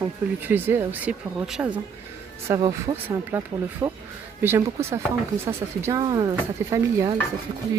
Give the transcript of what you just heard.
On peut l'utiliser aussi pour autre chose, hein. Ça va au four, c'est un plat pour le four. Mais j'aime beaucoup sa forme, comme ça, ça fait bien, ça fait familial, ça fait convivial.